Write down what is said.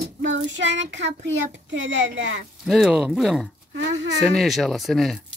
Baba şu an kapı yaptıralım. Nereye oğlum? Buraya mı? Hı. Seneye inşallah seneye.